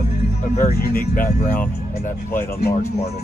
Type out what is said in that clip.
A very unique background, and that played a large part in